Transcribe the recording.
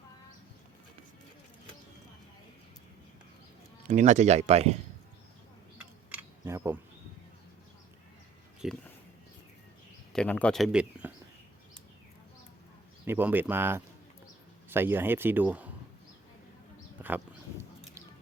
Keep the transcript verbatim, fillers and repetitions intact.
อันนี้น่าจะใหญ่ไป นะครับผม ชิ้น จากนั้นก็ใช้เบ็ด นี่ผมเบ็ดมา ใส่เหยื่อให้ เอฟ ซี ดู นะครับ